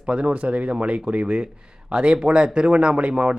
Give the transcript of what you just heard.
11% மழை குறைவு. அதே போல் திருவண்ணாமலை மாவட்டத்தில்.